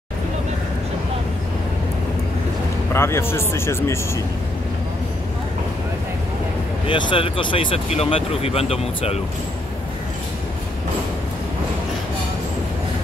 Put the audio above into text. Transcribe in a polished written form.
Prawie wszyscy się zmieścili. Jeszcze tylko 600 km i będą u celu.